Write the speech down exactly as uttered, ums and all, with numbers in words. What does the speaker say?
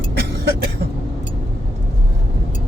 (no speech)